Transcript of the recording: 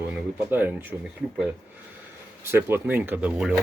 Не випадає, нічого не хлюпає. Все плотненько доволі.